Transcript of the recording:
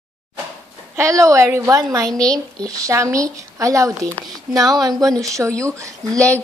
Hello everyone, my name is Shami Allaudeen. Now I'm going to show you leg